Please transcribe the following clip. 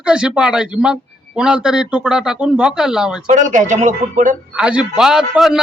कशी पाडायची? मग कोणाला तरी तुकडा टाकून भोकायला लावायचं. पडेल का ह्याच्यामुळे फूट पडेल? अजिबात पण.